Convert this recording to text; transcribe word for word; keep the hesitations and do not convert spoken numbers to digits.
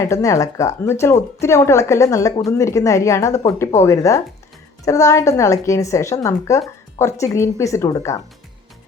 ആയിട്ടൊന്ന് ഇളക്കുക. എന്ന് വെച്ചാൽ ഒത്തിരി അങ്ങോട്ട് ഇളക്കല്ലേ, നല്ല കുതിർന്നിരിക്കുന്ന അരിയാണ്, അത് പൊട്ടിപ്പോകരുത്. ചെറുതായിട്ടൊന്ന് ഇളക്കിയതിന് ശേഷം നമുക്ക് കുറച്ച് ഗ്രീൻ പീസ് ഇട്ട് കൊടുക്കാം.